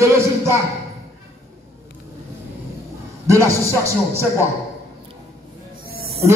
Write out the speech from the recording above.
Résultat de la soustraction, c'est quoi? Le